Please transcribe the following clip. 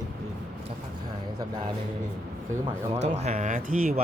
สักพักหายสัปดาห์หนึ่ง ซื้อใหม่ก็ ผม 100 กว่าบาท ต้องหาที่